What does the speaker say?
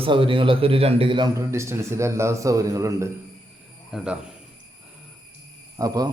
സൗകര്യങ്ങളൊക്കെ ഒരു 2 കിലോമീറ്റർ ഡിസ്റ്റൻസിൽ എല്ലാ സൗകര്യങ്ങളുണ്ട് കേട്ടോ. അപ്പോൾ.